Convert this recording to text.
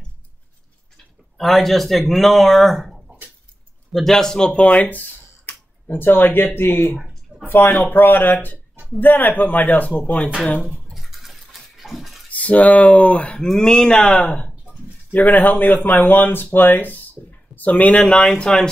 I just ignore the decimal points until I get the final product. Then I put my decimal points in. So, Mina, you're going to help me with my ones place. So, Mina, 9 times